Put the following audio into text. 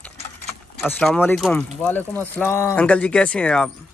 अस्सलाम वालेकुम। वालेकुम अस्सलाम। अंकल जी, कैसे हैं आप?